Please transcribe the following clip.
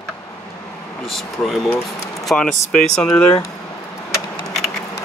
Just pry them off. Find a space under there.